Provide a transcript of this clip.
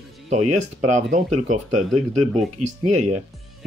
To jest prawdą tylko wtedy, gdy Bóg istnieje.